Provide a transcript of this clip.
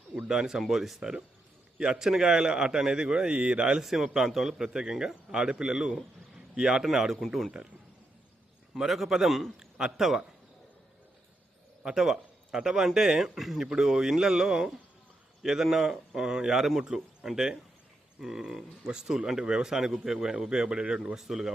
ఉడ్డ అని సంబోధిస్తారు. ఈ అచ్చనగాయల ఆట అనేది కూడా ఈ రాయలసీమ ప్రాంతంలో ప్రత్యేకంగా ఆడపిల్లలు ఈ ఆటను ఆడుకుంటూ ఉంటారు. మరొక పదం అట్టవ. అటవ అంటే ఇప్పుడు ఇళ్ళల్లో ఏదన్నా యారముట్లు అంటే వస్తువులు, అంటే వ్యవసాయానికి ఉపయోగపడేటువంటి వస్తువులు.